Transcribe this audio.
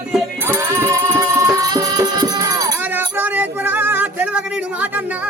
ప్రాణేశ్వర, తెలియక నేను మాటన్నా.